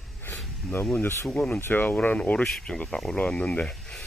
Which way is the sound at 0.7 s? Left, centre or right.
Left.